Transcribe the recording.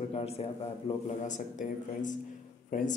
प्रकार से आप ऐप लॉक लगा सकते हैं फ्रेंड्स।